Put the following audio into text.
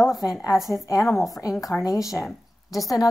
Elephant as his animal for incarnation. Just another.